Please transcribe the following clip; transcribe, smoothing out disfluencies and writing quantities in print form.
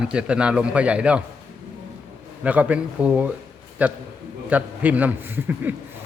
เจตนารมณ์พ่อใหญ่เด้อ แล้วก็เป็นผู้จัดพิมพ์นำ